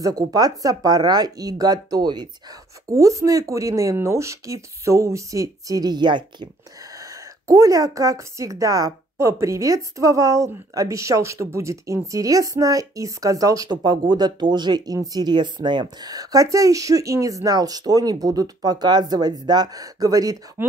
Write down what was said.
Закупаться пора и готовить. Вкусные куриные ножки в соусе терияки. Коля, как всегда, поприветствовал, обещал, что будет интересно, и сказал, что погода тоже интересная. Хотя еще и не знал, что они будут показывать, да. Говорит,